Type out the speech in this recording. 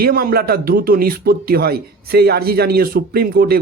মামলাটা দ্রুত নিষ্পত্তি হয়, সেই আর্জি জানিয়ে সুপ্রিম কোর্টে।